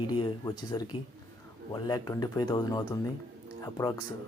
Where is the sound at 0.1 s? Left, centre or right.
Centre.